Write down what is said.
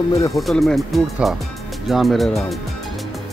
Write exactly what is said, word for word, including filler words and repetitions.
मेरे होटल में इंक्लूड था जहाँ मैं रह रहा हूँ।